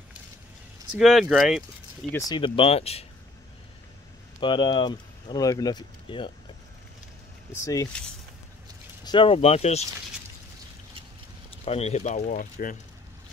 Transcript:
It's a good grape. You can see the bunch, but I don't even know if you, yeah. You see several bunches. Probably gonna get hit by a wasp here.